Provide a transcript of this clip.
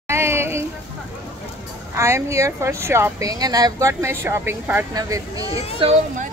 Hi, I am here for shopping and I've got my shopping partner with me. It's so much.